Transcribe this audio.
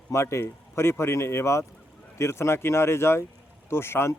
માટે ફરી ફરીને એ વાત, તીર્થના કિનારે જાય તો શાંતિ.